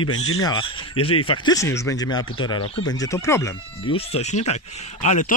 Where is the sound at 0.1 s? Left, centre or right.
Left.